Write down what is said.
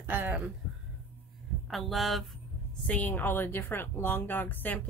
I love seeing all the different Longdog